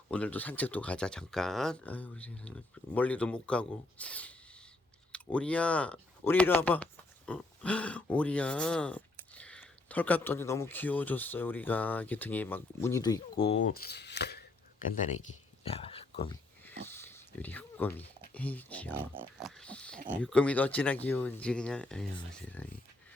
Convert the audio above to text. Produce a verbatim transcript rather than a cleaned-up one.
오늘도 산책도 가자 잠깐. 아유, 세상에 멀리도 못 가고. 오리야, 오리 이리 와봐. 어? 오리야, 털 깎더니 너무 귀여워졌어요. 우리가 이렇게 등에 막 무늬도 있고. 깐난애기 이리 와봐. 흑꼬미, 우리 흑꼬미. 에이 귀여워. 우리 흑꼬미도 어찌나 귀여운지 그냥. 아유 세상에.